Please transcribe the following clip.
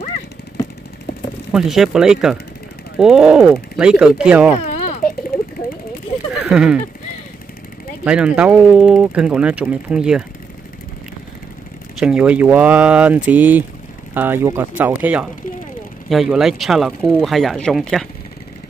Muốn thì xếp lấy cờ. Ô, lấy cờ kia. Lấy non tao cần còn nó chuẩn bị phong dưa. Chẳng yếu yếu gì, yếu có tàu thế giờ. Giờ yếu lấy cha là cu hay là rong thế.